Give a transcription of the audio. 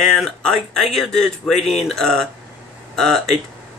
And I give this rating a